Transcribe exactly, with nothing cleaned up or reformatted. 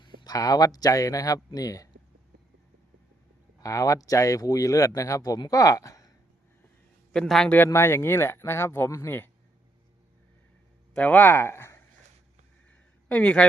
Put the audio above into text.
ผาวัดใจนะครับ นี่ ผาวัดใจภูอีเลิศนะครับ ผมก็ เป็นทางเดินมาอย่างนี้แหละนะครับ ผมนี่ แต่ว่า ไม่มีใคร